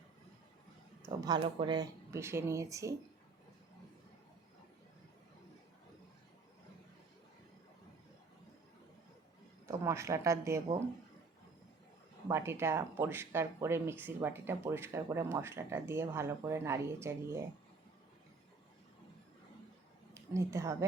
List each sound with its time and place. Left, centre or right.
1.0 s speech: centre
9.6 s speech: centre
12.3 s speech: centre
20.1 s speech: centre